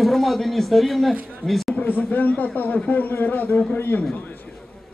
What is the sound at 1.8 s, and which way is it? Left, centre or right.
A man's voice, left.